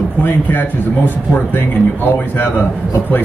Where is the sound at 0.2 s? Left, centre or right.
Left.